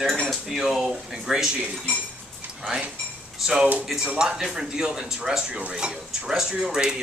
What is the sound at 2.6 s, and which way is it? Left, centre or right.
Speech, centre.